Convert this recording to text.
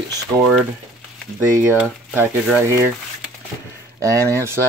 Scored the package right here, and inside.